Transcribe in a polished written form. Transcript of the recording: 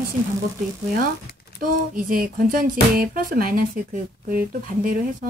하신 방법도 있고요. 또 이제 건전지의 플러스 마이너스 극을 또 반대로 해서.